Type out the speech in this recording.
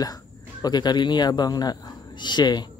Okey, kali ni abang nak share.